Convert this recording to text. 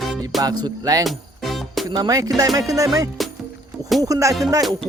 วิบากสุดแรง ขึ้นมาไหมขึ้นได้ไหมขึ้นได้ไหม โอ้โหขึ้นได้ขึ้นได้โอ้โห